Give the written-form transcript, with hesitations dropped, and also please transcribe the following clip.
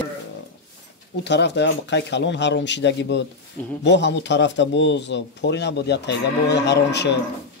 Ӯ тараф да як буқаи калон ҳаром шидагӣ буд. Бо ҳамун тарафта боз пори набуд, як тайга бо ҳаром шуд.